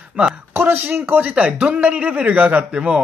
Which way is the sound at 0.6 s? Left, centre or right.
Right.